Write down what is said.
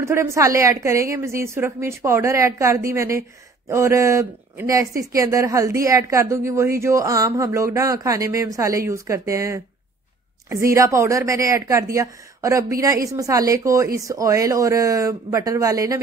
थोड़े मसाले ऐड करेंगे। मज़ीद सुरख मिर्च पाउडर ऐड कर दी मैंने और नेक्स्ट इसके अंदर हल्दी ऐड कर दूंगी, वही जो आम हम लोग ना खाने में मसाले यूज़ करते हैं। ज़ीरा पाउडर मैंने ऐड कर दिया। और अभी ना इस मसाले को इस ऑयल और बटर वाले ना।